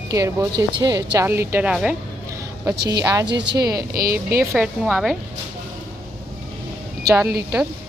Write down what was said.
કેરબો જે છે 4 લીટર આવે. પછી આ જે છે એ 2 ફેટનું આવે, 4 લીટર.